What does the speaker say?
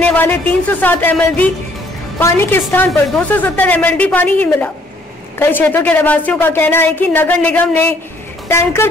वाले 307 MLD पानी के स्थान पर 270 MLD पानी ही मिला। कई क्षेत्रों के रहवासियों का कहना है कि नगर निगम ने टैंकर।